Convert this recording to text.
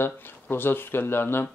Ro'za tutganlarni.